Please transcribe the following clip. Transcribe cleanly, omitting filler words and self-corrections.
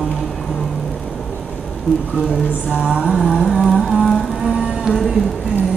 गुलजार।